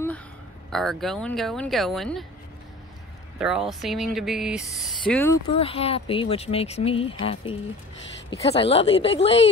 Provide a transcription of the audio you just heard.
Are going, going, going. They're all seeming to be super happy, which makes me happy because I love these big leaves.